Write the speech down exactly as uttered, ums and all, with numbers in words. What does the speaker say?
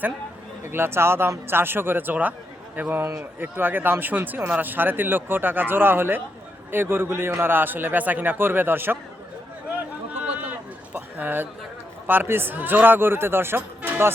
এগুলা চাওয়া দাম চারশো করে জোড়া এবং একটু আগে দাম শুনছি ওনারা সাড়ে তিন লক্ষ টাকা জোড়া হলে এই গরুগুলি ওনারা আসলে বেচা কিনা করবে দর্শক। পার পিস জোড়া গরুতে দর্শক দশ।